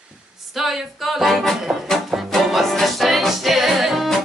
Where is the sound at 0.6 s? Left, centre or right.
Centre.